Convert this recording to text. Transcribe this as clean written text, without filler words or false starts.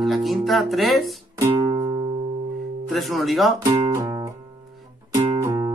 La quinta, 3, 3, 1 ligado.